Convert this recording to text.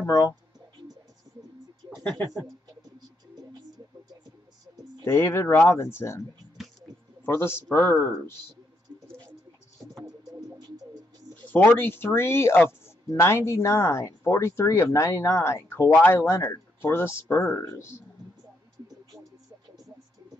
Admiral. David Robinson for the Spurs. 43 of 99. 43 of 99. Kawhi Leonard for the Spurs.